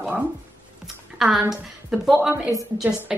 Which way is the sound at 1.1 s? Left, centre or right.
Centre.